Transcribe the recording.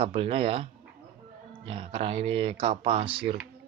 Kabelnya ya. Ya, karena ini kapasir.